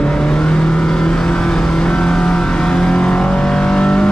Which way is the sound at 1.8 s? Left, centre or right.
Left.